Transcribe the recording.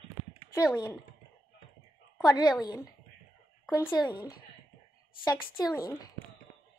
Trillion, quadrillion, quintillion, sextillion.